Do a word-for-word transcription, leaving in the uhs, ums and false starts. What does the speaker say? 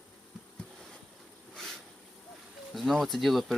Знову це діло.